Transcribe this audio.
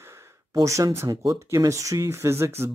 པོར་ཤན་ཚང་ཀོ་ཀེ་མིས་ཊྲི་ཕི་ཟིགས།